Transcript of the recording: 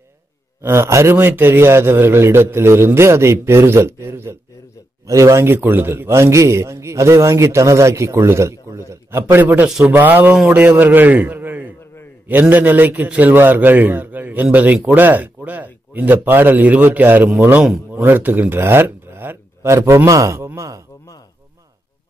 அருமை தெரியாதவர்களிடத்திலிருந்து அதை பெறுதல், அதை வாங்கிக் கொள்ளுதல், அதை வாங்கி தனதாக்கிக் கொள்ளுதல். அப்படிப்பட்ட சுபாவம் உடையவர்கள் எந்த நிலைக்கு செல்வார்கள் என்பதை கூட இந்த பாடல் 26 மூலம் உணர்த்துகின்றார். பார்ப்போமா?